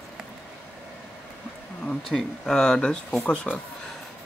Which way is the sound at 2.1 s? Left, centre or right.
Centre.